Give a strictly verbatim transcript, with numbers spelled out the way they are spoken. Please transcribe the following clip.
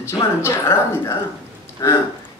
지만은 잘합니다. 어.